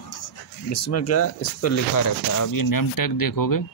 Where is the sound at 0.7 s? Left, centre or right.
Left.